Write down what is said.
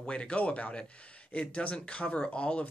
Way to go about it. It doesn't cover all of